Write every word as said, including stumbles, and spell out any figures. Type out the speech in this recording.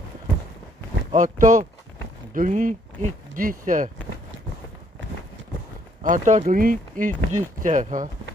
Auto doing it this. Auto doing it this.